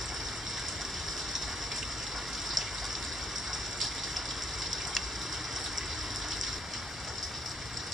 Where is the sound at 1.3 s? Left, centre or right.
Centre.